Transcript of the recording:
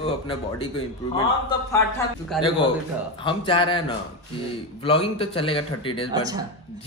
अपना बॉडी को इम्प्रूवमेंट। हम तो फाटा। देखो हम चाह रहे हैं ना कि व्लॉगिंग तो चलेगा 30 डेज, बट।